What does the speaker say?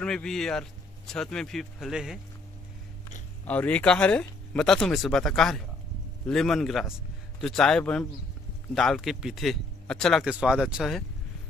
में भी यार छत में भी फले है। और ये कहाँ रे बता तुम इसे बता कहाँ रे? लेमन ग्रास जो चाय में डाल के पीते अच्छा लगता है, स्वाद अच्छा है।